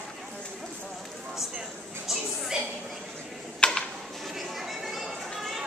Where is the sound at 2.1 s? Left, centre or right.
Centre.